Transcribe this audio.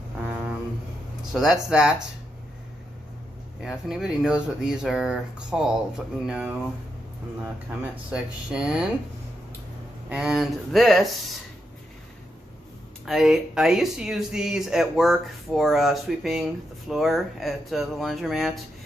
So that's that. Yeah, if anybody knows what these are called, let me know in the comment section. And this, I used to use these at work for sweeping the floor at the laundromat.